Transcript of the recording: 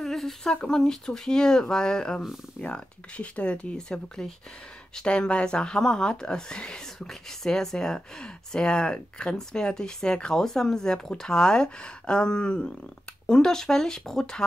Ich sag immer nicht zu viel, weil ja, die Geschichte, die ist ja wirklich stellenweise hammerhart. Also sie ist wirklich sehr, sehr, sehr grenzwertig, sehr grausam, sehr brutal. Unterschwellig brutal.